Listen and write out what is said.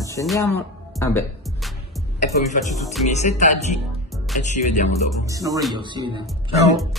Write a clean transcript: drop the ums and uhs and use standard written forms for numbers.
Accendiamo, vabbè. E poi mi faccio tutti i miei settaggi e ci vediamo dopo. Sono pure io, sì. Ciao.